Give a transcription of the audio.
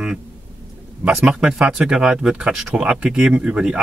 Was macht mein Fahrzeug gerade? Wird gerade Strom abgegeben über die